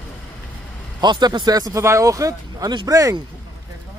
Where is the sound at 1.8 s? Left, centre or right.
Right.